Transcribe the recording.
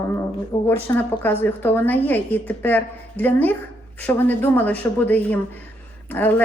Ну, Угорщина показує, хто вона є. І тепер для них, що вони думали, що буде їм.